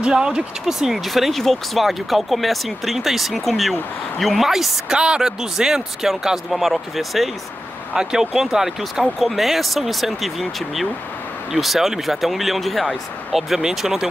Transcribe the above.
De Audi é que, tipo assim, diferente de Volkswagen, o carro começa em 35 mil e o mais caro é 200, que é no caso do Amarok V6. Aqui é o contrário, que os carros começam em 120 mil e o céu é o limite, vai até 1 milhão de reais. Obviamente eu não tenho